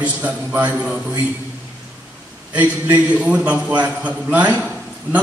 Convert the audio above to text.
Stat Mumbai waroh kawi. E khublei ya u bam kwai khmat u Blai.